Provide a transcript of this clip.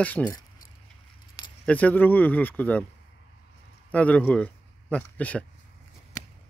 Дашь мне? Я тебе другую игрушку дам. На другую. На, Леся.